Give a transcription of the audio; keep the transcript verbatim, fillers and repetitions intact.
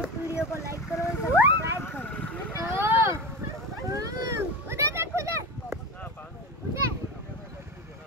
Video को like करो, subscribe करो। उधर देख, उधर उधर।